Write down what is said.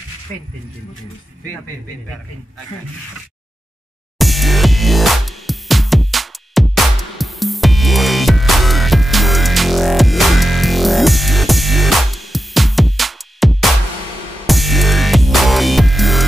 Pen, pen, pen, pen. Pen, pen, pen, pen.